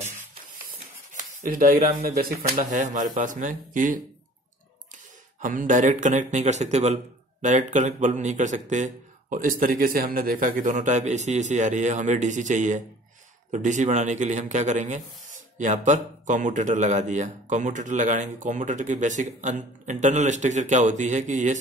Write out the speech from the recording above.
इस डायग्राम में बेसिक फंडा है हमारे पास में कि हम डायरेक्ट कनेक्ट नहीं कर सकते bulb, direct connect bulb नहीं कर सकते। और इस तरीके से हमने देखा कि दोनों type AC AC आ रही है, हमें डीसी चाहिए। तो डीसी बनाने के लिए हम क्या करेंगे, यहाँ पर कॉम्यूटेटर लगा दिया। कॉम्यूटेटर लगाने के, कॉम्यूटेटर की basic internal structure क्या होती है कि ये।